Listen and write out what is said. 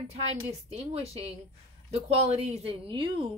Time distinguishing the qualities in you.